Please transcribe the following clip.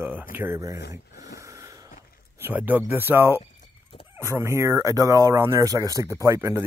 Carrier bearing, I think. So I dug this out from here. I dug it all around there so I could stick the pipe into